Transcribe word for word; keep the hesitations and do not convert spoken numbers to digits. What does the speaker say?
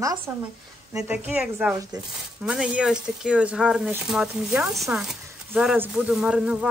Ананасами, не такі, як завжди. У мене є ось такий ось гарний шмат м'яса. Зараз буду маринувати.